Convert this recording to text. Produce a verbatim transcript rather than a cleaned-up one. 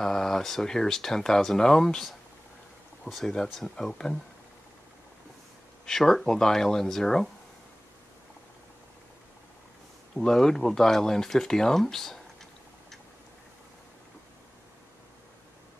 Uh, so here's ten thousand ohms. We'll say that's an open. Short, we'll dial in zero. Load, we'll dial in fifty ohms.